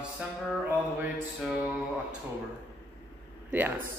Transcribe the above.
December all the way till October. Yeah.